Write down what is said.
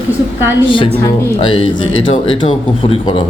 কিছু কালি না ছালি? সেগুলো এই যে এটাও কুফরি করা।